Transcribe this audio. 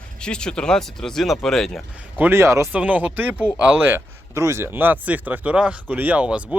6,14 резина передня. Колія розсувного типу, але, друзі, на цих тракторах колія у вас буде.